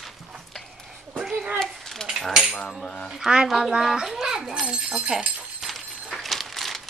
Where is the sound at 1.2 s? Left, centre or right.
Centre.